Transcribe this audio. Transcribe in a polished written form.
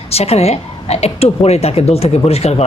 সেখানে একটু পরে তাকে দল থেকে বহিষ্কার করা।